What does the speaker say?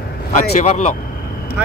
ఆ చివర్లో.